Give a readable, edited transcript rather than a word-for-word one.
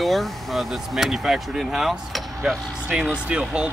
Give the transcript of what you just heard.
Door that's manufactured in-house. Got stainless steel hull.